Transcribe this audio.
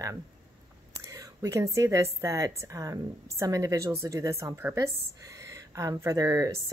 We can see this, that some individuals will do this on purpose for their